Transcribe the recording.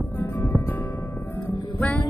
We ran.